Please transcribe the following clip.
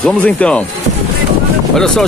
Vamos então. Olha só,